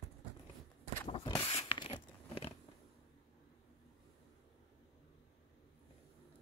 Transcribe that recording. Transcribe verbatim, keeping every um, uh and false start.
(no speech)